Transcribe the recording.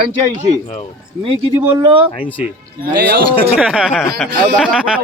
85. हो. मी किती बोललो? 80. अहो, दादा.